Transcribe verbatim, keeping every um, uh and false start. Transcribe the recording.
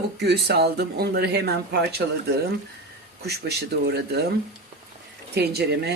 Tavuk göğsü aldım. Onları hemen parçaladım. Kuşbaşı doğradım. Tencereme.